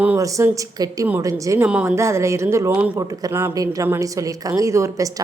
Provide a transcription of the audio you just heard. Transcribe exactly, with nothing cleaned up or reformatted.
மூணு வருஷம் கட்டி முடிஞ்சு நம்ம வந்து அதில் இருந்து லோன் போட்டுக்கலாம் அப்படின்ற மாதிரி சொல்லியிருக்காங்க. இது ஒரு பெஸ்ட்.